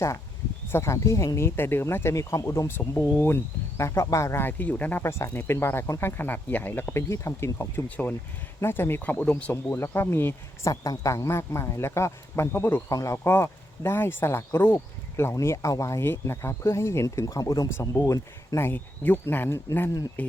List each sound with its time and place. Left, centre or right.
0.7 s speech: left
2.1 s speech: left
2.6 s speech: left
3.8 s speech: left
4.4 s speech: left
5.0 s speech: left
7.9 s speech: left
8.6 s speech: left
10.6 s speech: left
12.9 s speech: left
13.2 s speech: left
15.5 s speech: left
17.7 s speech: left
18.7 s speech: left